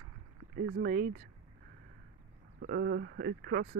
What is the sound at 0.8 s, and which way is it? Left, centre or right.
Speech, right.